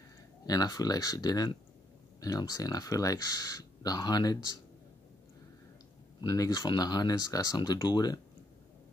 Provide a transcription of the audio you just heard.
And I feel like she didn't. You know what I'm saying? I feel like the hundreds, the niggas from the hundreds got something to do with it.